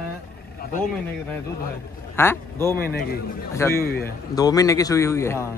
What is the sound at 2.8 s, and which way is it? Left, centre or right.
A man's voice, left.